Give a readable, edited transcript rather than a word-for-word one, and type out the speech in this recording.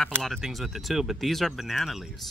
A lot of things with it too, but these are banana leaves.